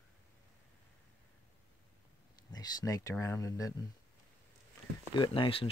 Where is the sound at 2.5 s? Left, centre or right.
Centre.